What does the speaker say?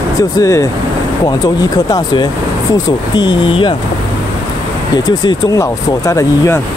就是广州医科大学附属第一医院，也就是钟老所在的医院。